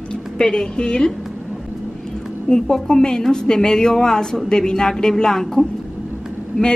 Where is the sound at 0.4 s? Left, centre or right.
Centre.